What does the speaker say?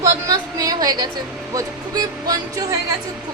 বদমাস মেয়ে হয়ে গেছে, বলছে খুবই পঞ্চ হয়ে গেছে। খুব।